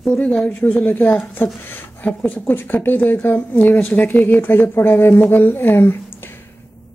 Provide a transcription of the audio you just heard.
पूरी गाइड शुरू से लेकर आखिर तक आपको सब कुछ इकट्ठे ही देगा। ये वैसे देखिए कि ये ट्रेजर पड़ा हुआ है मुगल।